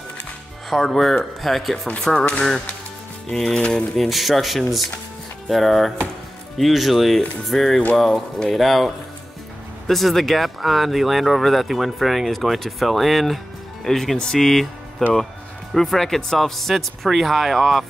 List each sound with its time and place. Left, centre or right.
0.7 s speech: centre
2.1 s speech: left
3.3 s speech: centre
4.1 s speech: centre